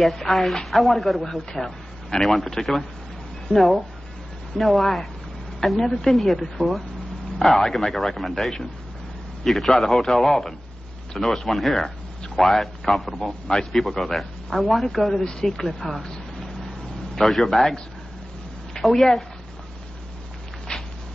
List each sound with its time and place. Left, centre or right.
0.0 s a man's voice: centre
17.1 s a man's voice: centre
20.7 s a sound: centre